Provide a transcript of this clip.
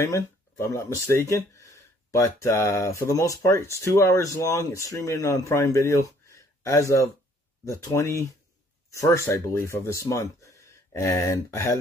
If I'm not mistaken. But for the most part, it's 2 hours long. It's streaming on Prime Video as of the 21st, I believe, of this month. And I had